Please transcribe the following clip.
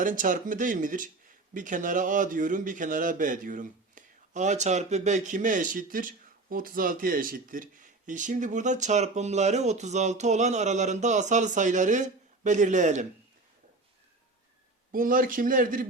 Çarpımı değil midir? Bir kenara A diyorum, bir kenara B diyorum. A çarpı B kime eşittir? 36'ya eşittir. Şimdi burada çarpımları 36 olan aralarında asal sayıları belirleyelim. Bunlar kimlerdir?